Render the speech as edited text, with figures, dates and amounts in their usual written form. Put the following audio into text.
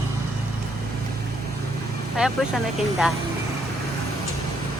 Kaya po sa may tindahan.